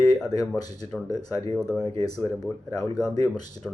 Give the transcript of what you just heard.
അദ്ദേഹം വിമർശിച്ചിട്ടുണ്ട്. ശാരീരികമായ കേസ് വരുമ്പോൾ രാഹുൽ ഗാന്ധിയെ വിമർശിച്ചിട്ടുണ്ട്.